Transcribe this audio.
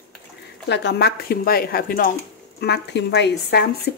แล้วก็หมักถิ่มไว้ค่ะพี่น้อง หมักถิ่มไว้